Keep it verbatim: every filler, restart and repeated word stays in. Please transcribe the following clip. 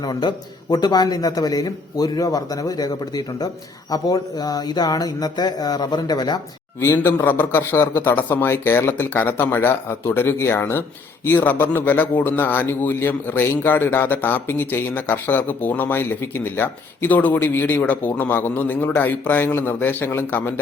ഉണ്ട്. ഒട്ടുപാലിന് ഇന്നത്തെ വിലയിലും ഒരു രൂപ വർധനവ് രേഖപ്പെടുത്തിയിട്ടുണ്ട്. അപ്പോൾ ആ, ഇതാണ് ഇന്നത്തെ ആ, റബ്ബറിന്റെ വില. വീണ്ടും റബ്ബർ കർഷകർക്ക് തടസ്സമായി കേരളത്തിൽ കനത്ത മഴ അ, തുടരുകയാണ്. ഈ റബ്ബറിന് വില കൂടുന്ന ആനുകൂല്യം റെയിൻ ഗാർഡ് ഇടാതെ ടാപ്പിംഗ് ചെയ്യുന്ന കർഷകർക്ക് പൂർണ്ണമായും ലഭിക്കുന്നില്ല. ഇതോടുകൂടി വീഡിയോ ഇവിടെ പൂർണ്ണമാകുന്നു. നിങ്ങളുടെ അഭിപ്രായങ്ങളും നിർദ്ദേശങ്ങളും കമന്റ്.